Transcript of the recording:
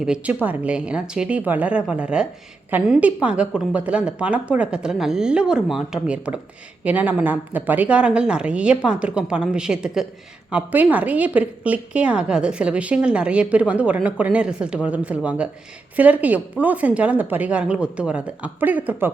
வச்சு பாருங்களேன். ஏன்னா செடி வளர வளர கண்டிப்பாக குடும்பத்தில் அந்த பணப்புழக்கத்தில் நல்ல ஒரு மாற்றம் ஏற்படும். ஏன்னா நம்ம இந்த பரிகாரங்கள் நிறைய பார்த்துருக்கோம் பணம் விஷயத்துக்கு. அப்பயும் நிறைய பேருக்கு கிளிக்கே ஆகாது. சில விஷயங்கள் நிறைய பேர் வந்து உடனுக்குடனே ரிசல்ட் வருதுன்னு சொல்லுவாங்க. சிலருக்கு எவ்வளோ செஞ்சாலும் அந்த பரிகாரங்கள் ஒத்து வராது. அப்படி இருக்கிறப்ப.